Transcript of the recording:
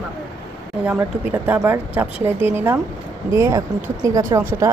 এই আমরা টুপিটাতে আবার চাপ সেলাই দিয়ে নিলাম, দিয়ে এখন থুতনি গাছের অংশটা।